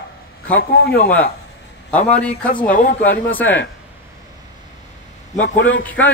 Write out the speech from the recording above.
加工業があまり数が多くありません。これを機会